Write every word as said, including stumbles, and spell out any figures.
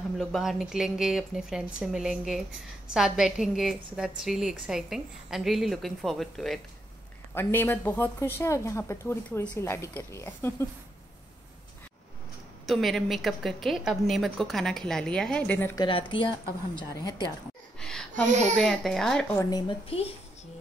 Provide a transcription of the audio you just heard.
हम लोग बाहर निकलेंगे, अपने फ्रेंड्स से मिलेंगे, साथ बैठेंगे। So that's really exciting and really looking forward to it. और नेमत बहुत खुश है और यहाँ पे थोड़ी थोड़ी सी लाडी कर रही है। तो मेरे मेकअप करके अब नेमत को खाना खिला लिया है, डिनर करा दिया, अब हम जा रहे हैं तैयार होने। हम हो गए हैं तैयार और नेमत भी।